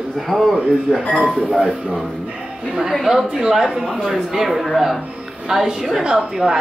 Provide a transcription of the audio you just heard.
How is your healthy life going? My healthy life is going very well. How is your healthy life?